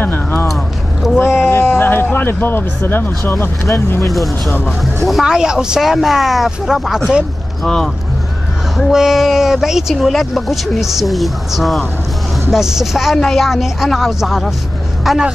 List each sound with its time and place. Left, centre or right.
0.0 s speech: left
1.0 s speech: centre
1.4 s a sound: left
4.1 s speech: centre
5.2 s speech: centre
7.6 s speech: centre
8.7 s speech: centre